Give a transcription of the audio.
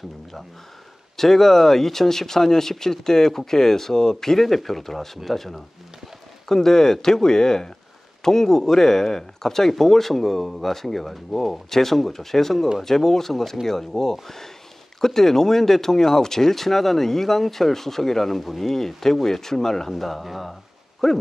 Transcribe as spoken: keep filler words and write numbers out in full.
말씀입니다. 제가 이천십사 년 십칠 대 국회에서 비례대표로 들어왔습니다. 저는. 근데 대구에 동구 을에 갑자기 보궐선거가 생겨가지고 재선거죠. 재선거가, 재보궐선거 생겨가지고 그때 노무현 대통령하고 제일 친하다는 이강철 수석이라는 분이 대구에 출마를 한다. 그래.